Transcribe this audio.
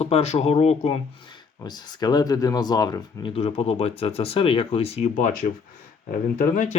Першого року. Ось скелети динозаврів. Мені дуже подобається ця серія. Я колись її бачив в інтернеті.